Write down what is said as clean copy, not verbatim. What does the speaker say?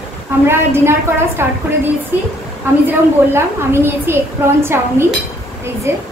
আমরা ডিনার করা স্টার্ট করে দিয়েছি। আমি যেরকম বললাম, আমি নিয়েছি egg prawn chowmein, এই যে।